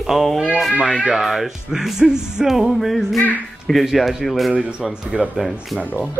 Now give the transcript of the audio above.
Oh my gosh, this is so amazing. Okay, yeah, she literally just wants to get up there and snuggle.